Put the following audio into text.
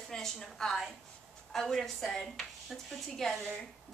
Definition of I, I would have said, let's put together.